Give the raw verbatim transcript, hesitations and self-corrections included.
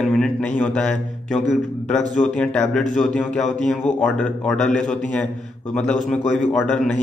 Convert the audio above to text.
Convenient नहीं होता है, क्योंकि ड्रग्स जो होती हैं, टैबलेट्स जो होती हैं, वो क्या होती हैं, वो ऑर्डर ऑर्डरलेस होती हैं, तो मतलब उसमें कोई भी ऑर्डर नहीं।